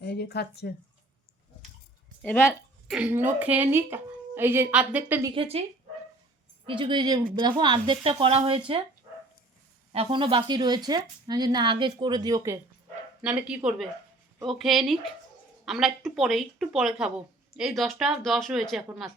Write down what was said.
এই যে খাচ্ছে। এবার ও খেয়ে নিক। এই যে অর্ধেকটা লিখেছি, কিছু কিছু যে দেখো অর্ধেকটা করা হয়েছে, এখনও বাকি রয়েছে। আমি না আগে করে দিই ওকে, নাহলে কি করবে। ও খেয়ে নিক, আমরা একটু পরে খাবো। এই 10টা 10 হয়েছে এখন মাত্র।